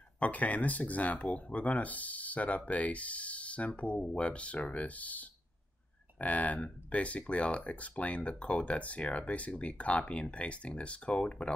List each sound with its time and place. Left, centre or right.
0.2 s speech: left